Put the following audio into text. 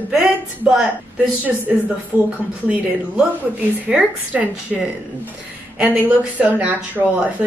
Bit, but this just is the full completed look with these hair extensions, and they look so natural. I feel